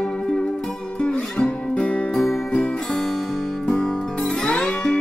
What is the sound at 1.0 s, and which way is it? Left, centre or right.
Music, centre.